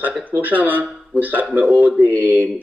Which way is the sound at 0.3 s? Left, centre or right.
Right.